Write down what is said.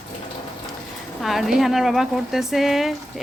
আর রিহানার বাবা করতেছে।